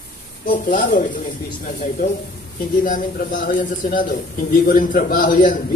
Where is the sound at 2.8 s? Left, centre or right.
Left.